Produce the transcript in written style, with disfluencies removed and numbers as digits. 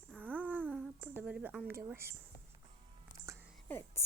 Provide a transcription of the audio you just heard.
Aa, burada böyle bir amca var. Evet.